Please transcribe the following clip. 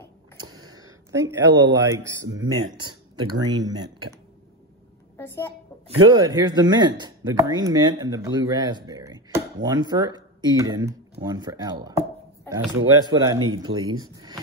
I think Ella likes mint, the green mint. Good, here's the mint, the green mint and the blue raspberry. One for Eden, one for Ella. That's what I need, please.